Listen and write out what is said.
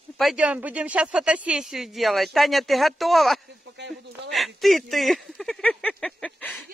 Пойдем, будем сейчас фотосессию делать. Таня, ты готова? Пока я буду залазить. Ты.